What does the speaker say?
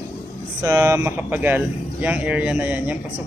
Sa Macapagal, yung area na yan, yung pasok.